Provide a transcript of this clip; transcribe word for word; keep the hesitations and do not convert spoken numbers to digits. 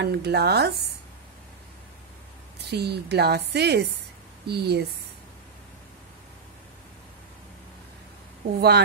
Glass, three glasses, E S. One.